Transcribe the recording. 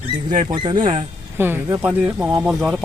Degree అయిపోతేనే ఏదో పని మామూలు ద్వారా.